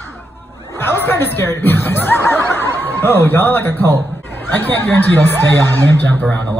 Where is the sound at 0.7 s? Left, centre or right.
Left.